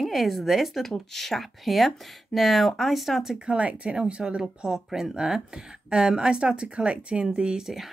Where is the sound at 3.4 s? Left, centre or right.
Right.